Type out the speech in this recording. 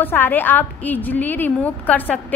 सारे आप easily remove कर सकते।